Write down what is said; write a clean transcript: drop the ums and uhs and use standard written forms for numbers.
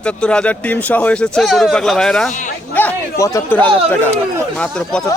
75,000 team সহ এসেছে গরু পাগলা ভাইয়েরা। 75,000 টাকা, মাত্র 75।